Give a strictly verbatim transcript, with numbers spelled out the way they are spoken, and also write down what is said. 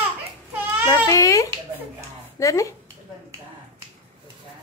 Bapi, lihat nih.